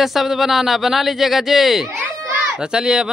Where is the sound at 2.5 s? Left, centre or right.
Centre.